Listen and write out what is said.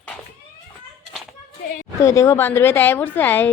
তো দেখো বান্ধবী তাই পড়ছে।